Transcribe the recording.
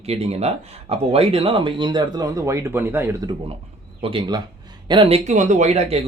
கேட்டிங்கன்னா, அப்போ வைடுனா நம்ம இந்த இடத்துல வந்து வைடு பண்ணி தான் எடுத்துகிட்டு போகணும். ஓகேங்களா? ஏன்னா நெக்கு வந்து வைடாக கேட்கும்.